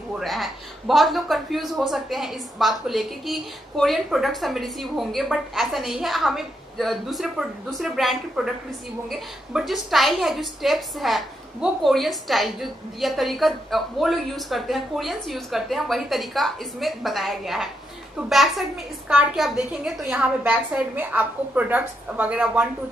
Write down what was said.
हो रहे हैं। बहुत लोग कंफ्यूज हो सकते हैं इस बात को लेके कि कोरियन प्रोडक्ट्स हमें रिसीव होंगे, बट ऐसा नहीं है, हमें दूसरे ब्रांड के प्रोडक्ट रिसीव होंगे, बट जो स्टाइल है, जो स्टेप्स है, वो कोरियन स्टाइल जो या तरीका वो लोग यूज करते हैं, कोरियंस यूज करते हैं, वही तरीका इसमें बताया गया है। तो बैक साइड में इस कार्ड के आप देखेंगे तो यहाँ पे बैक साइड में आपको प्रोडक्ट्स वगैरह 1 2